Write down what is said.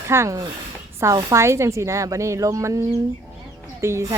ข้างเสาไฟจังซี่นะบัดนี้ลมมัน ตีใส่